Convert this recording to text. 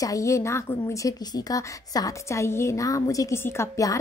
चाहिए, ना मुझे किसी का साथ चाहिए, ना मुझे किसी का प्यार।